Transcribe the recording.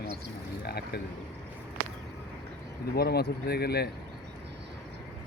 মাছ না, আটকে দেবে। কিন্তু বড় মাছ উঠতে গেলে।